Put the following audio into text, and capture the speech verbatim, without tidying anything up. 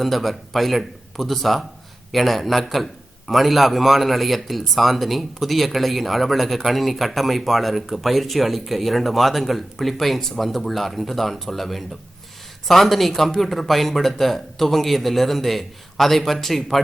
இருந்தவர் பைலட் புதுசா என நக்கல். மணிலா விமான நிலையத்தில் சாந்தினி புதிய கிளையின் அலுவலக கணினி கட்டமைப்பாளருக்கு பயிற்சி அளிக்க இரண்டு மாதங்கள் பிலிப்பைன்ஸ் வந்துள்ளார் என்றுதான் சொல்ல வேண்டும். சாந்தினி கம்ப்யூட்டர் பயன்படுத்த துவங்கியதிலிருந்தே அதை பற்றி.